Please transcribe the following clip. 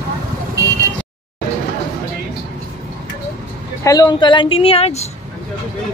Hello uncle, aunty नहीं आज?